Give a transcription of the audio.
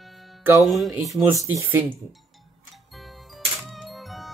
Gone, ich muss dich finden.